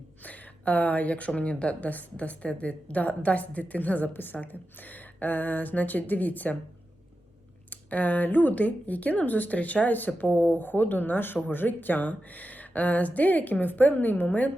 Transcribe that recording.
Якщо мені дасть дитина записати. Значить, дивіться, люди, які нам зустрічаються по ходу нашого життя, з деякими в певний момент.